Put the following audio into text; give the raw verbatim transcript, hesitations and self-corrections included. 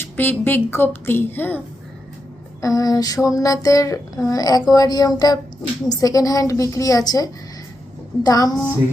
বিজ্ঞপ্তি, হ্যাঁ, সোমনাথের অ্যাকোয়ারিয়ামটা second hand বিক্রি আছে, দাম।